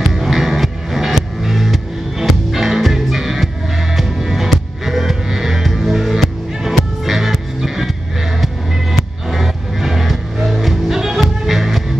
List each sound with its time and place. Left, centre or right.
0.1 s music: centre
9.3 s music: centre